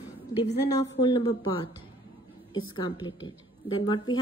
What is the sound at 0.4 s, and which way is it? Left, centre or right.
A woman's voice, centre.